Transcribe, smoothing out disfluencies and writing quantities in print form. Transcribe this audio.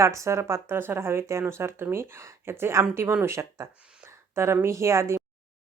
दाटसर पातळसर हवे त्यानुसार तुम्ही याचे आमटी बनवू शकता. तर मी हे आधी.